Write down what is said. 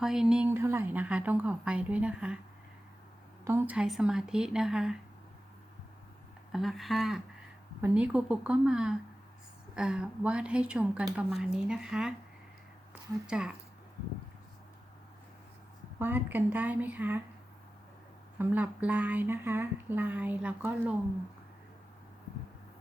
ค่อยนิ่งเท่าไหร่นะคะ ต้องขอไปด้วยนะคะ ต้องใช้สมาธินะคะ เอาละค่ะ วันนี้ครูปุ๊กก็มา วาดให้ชมกันประมาณนี้นะคะ พอจะ วาดกันได้ไหมคะ สำหรับลายนะคะ ลายเราก็ลง